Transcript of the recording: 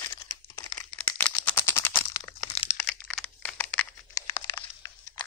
(no speech)